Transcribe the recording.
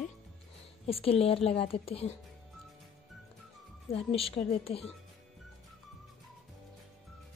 इसकी लेयर लगा देते हैं, गार्निश कर देते हैं।